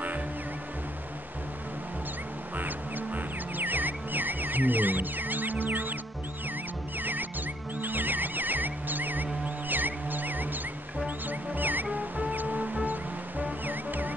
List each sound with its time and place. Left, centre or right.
2.5 s music: right
7.0 s music: right